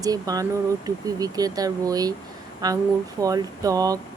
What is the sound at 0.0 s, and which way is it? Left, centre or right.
Speech, centre.